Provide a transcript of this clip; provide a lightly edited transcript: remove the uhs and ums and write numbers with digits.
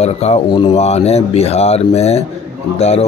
का उन्वान है बिहार में।